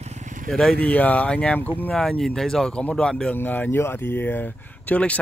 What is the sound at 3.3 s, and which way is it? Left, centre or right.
Speech, left.